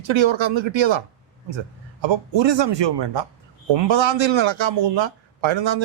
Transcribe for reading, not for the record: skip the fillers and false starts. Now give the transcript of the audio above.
തിരിച്ചടി അവർക്ക് അന്ന് കിട്ടിയതാണ്. മനസ്സിലായി? അപ്പം ഒരു സംശയവും വേണ്ട, 9-ാം തീയതി നടക്കാൻ പോകുന്ന 11-ാം തീയതി.